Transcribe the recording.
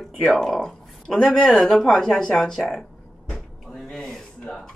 久哦，我那边的人都泡一下下起来。我那边也是啊。